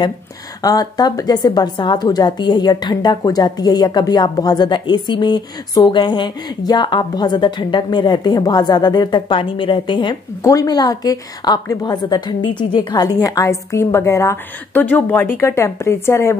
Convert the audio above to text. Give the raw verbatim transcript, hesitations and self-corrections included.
तब जैसे बरसात हो जाती है या ठंडक हो जाती है, या कभी आप बहुत ज़्यादा एसी में सो गए हैं, या आप बहुत ज़्यादा ठंडक में रहते हैं, बहुत ज़्यादा देर तक पानी में रहते हैं, कुल मिला के आपने बहुत ज़्यादा ठंडी चीज़ें खा ली हैं, आइसक्रीम वगैरह, तो जो बॉडी का टेम्परेचर है।